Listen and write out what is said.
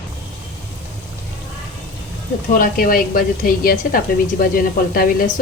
તો થોડાક એવા એક બાજુ થઈ ગયા છે, તો આપણે બીજી બાજુ એને પલટાવી લેશું.